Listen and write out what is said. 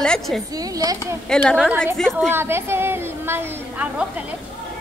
Leche. Sí, leche. El arroz no existe. O a veces el mal arroz que leche.